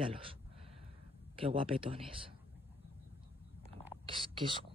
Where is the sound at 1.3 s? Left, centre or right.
Centre.